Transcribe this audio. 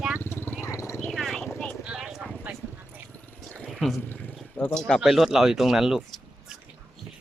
เราต้องกลับไปรถเราอยู่ตรงนั้นลูก